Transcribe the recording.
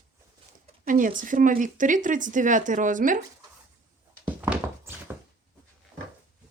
А ні, це фірма Victory, 39 розмір.